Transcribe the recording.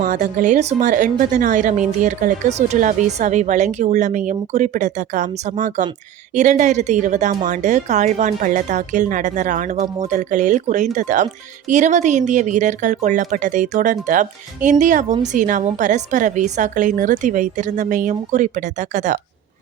மாதங்களில் சுமார் 80,000 இந்தியர்களுக்கு சுற்றுலா விசாவை வழங்கியுள்ளமையும் குறிப்பிடத்தக்க அம்சமாகும். 2020ஆம் ஆண்டு கால்வான் பள்ளத்தாக்கில் நடந்த இராணுவ மோதல்களில் குறைந்தது 20 இந்திய வீரர்கள் கொல்லப்பட்டதை தொடர்ந்து இந்தியாவும் சீனாவும் பரஸ்பர விசாக்களை நிறுத்தி வைத்திருந்தமையும் குறிப்பிடத்தக்கது.